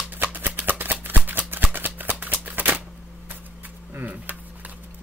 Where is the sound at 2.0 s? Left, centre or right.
Right.